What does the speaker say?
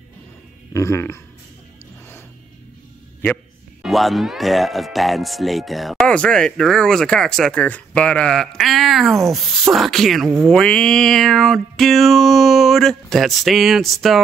Mm-hmm. Yep. One pair of pants later. I was right. The rear was a cocksucker. But, ow, fucking wow, dude. That stance, though.